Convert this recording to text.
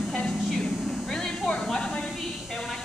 Catch and shoot. Really important, watch my feet, okay? When I